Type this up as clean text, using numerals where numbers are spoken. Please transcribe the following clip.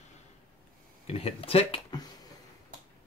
Going to hit the tick.